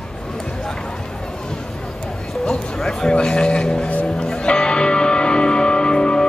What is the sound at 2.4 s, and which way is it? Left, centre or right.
Music, centre.